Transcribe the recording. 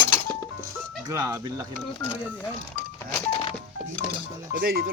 Grabe, laki ng Dito lang pala. Hindi, dito.